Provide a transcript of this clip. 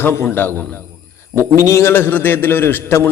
ഉണ്ടാകും. മുഅ്മിനീങ്ങളുടെ ഹൃദയത്തിൽ ഒരു ഇഷ്ടമുണ്ടാകും.